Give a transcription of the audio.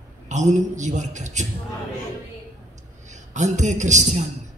አሁንም ይባርካችሁ። አንተ ክርስቲያን።